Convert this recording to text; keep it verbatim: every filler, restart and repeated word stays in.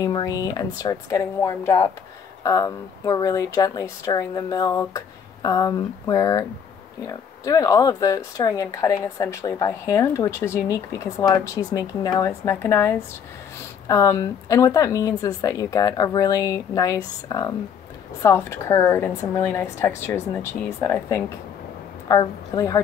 Marie and starts getting warmed up. Um, we're really gently stirring the milk. Um, we're, you know, doing all of the stirring and cutting essentially by hand, which is unique because a lot of cheese making now is mechanized. Um, and what that means is that you get a really nice, um, soft curd and some really nice textures in the cheese that I think are really hard.